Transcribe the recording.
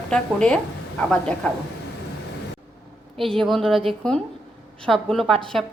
করে আবার দেখাবো। এই যে বন্ধুরা দেখুন, সবগুলো পাটিসাপটা।